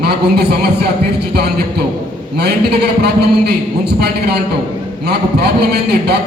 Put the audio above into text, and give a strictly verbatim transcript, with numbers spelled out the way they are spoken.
నాకుంది సమస్య, తీర్చుతా అని చెప్తావు. నా ఇంటి దగ్గర ప్రాబ్లం ఉంది, మున్సిపాలిటీకి రా అంటావు. నాకు ప్రాబ్లం ఏంది, డాక్టర్.